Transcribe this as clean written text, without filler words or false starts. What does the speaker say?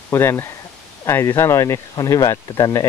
Kuten äiti sanoi, niin on hyvä, että tänne